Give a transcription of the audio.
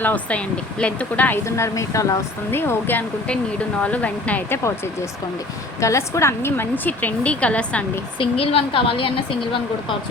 అలా వస్తాయండి. లెంత్ కూడా 5.5 మీటర్ అలా వస్తుంది. ఓకే అనుకుంటే నీడున్న వాళ్ళు వెంటనే అయితే పర్చేజ్ చేసుకోండి. కలర్స్ కూడా అన్ని మంచి ట్రెండీ కలర్స్ అండి. సింగిల్ వన్ కావాలి అన్న సింగిల్ వన్ కూడా పర్చేజ్.